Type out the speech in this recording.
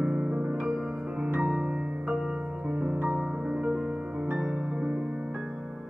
(no speech)